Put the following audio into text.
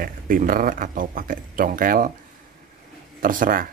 thinner atau pakai congkel, terserah.